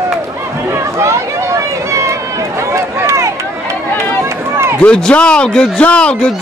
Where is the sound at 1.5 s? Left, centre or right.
Right.